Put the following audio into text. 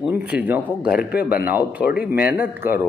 उन चीज़ों को घर पे बनाओ, थोड़ी मेहनत करो।